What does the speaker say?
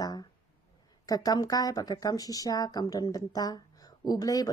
Ka kam kai bad ka kam shisha kam don bynta. U Blei bad